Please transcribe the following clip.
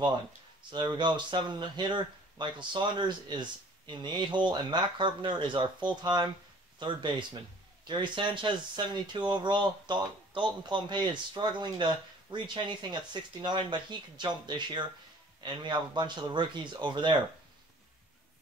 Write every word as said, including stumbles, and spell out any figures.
On. So there we go, seven hitter. Michael Saunders is in the eight hole, and Matt Carpenter is our full-time third baseman. Gary Sanchez, seventy-two overall. Dal- Dalton Pompey is struggling to reach anything at sixty-nine, but he could jump this year. And we have a bunch of the rookies over there.